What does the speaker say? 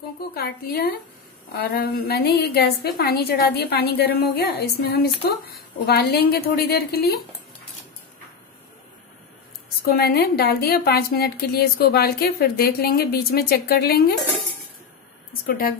को काट लिया है और मैंने ये गैस पे पानी चढ़ा दिया, पानी गर्म हो गया। इसमें हम इसको उबाल लेंगे थोड़ी देर के लिए। इसको मैंने डाल दिया, 5 मिनट के लिए इसको उबाल के फिर देख लेंगे, बीच में चेक कर लेंगे। इसको ढक।